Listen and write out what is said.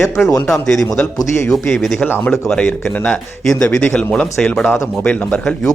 April 1ஆம் தேதி முதல் புதிய UPI விதிகள் அமலுக்கு வர இருக்கின்றன. இந்த விதிகள் மூலம் செயல்படாத மொபைல் நம்பர்கள்